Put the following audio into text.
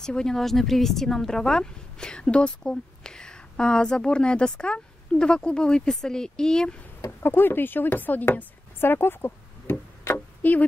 Сегодня должны привезти нам дрова, доску, заборная доска, 2 куба выписали. И какую-то еще выписал Денис? Сороковку? И